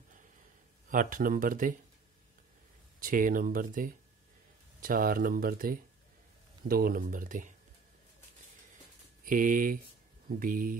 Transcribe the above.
8 نمبر دے، 6 نمبر دے، 4 نمبر دے، 2 نمبر دے۔ A B۔